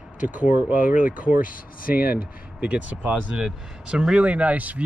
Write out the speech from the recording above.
to coarse, well, really coarse sand that gets deposited. Some really nice views.